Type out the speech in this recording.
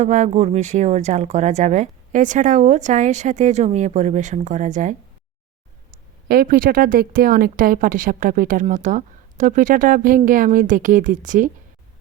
বা গুড় মিশিয়েও জাল করা যাবে। এছাড়াও চায়ের সাথে জমিয়ে পরিবেশন করা যায়। এই পিঠাটা দেখতে অনেকটাই পাটিসাপটা পিঠার মতো। তো পিঠাটা ভেঙে আমি দেখিয়ে দিচ্ছি।